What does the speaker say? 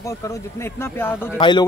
करो, जितने इतना प्यार दो। भाई लोग।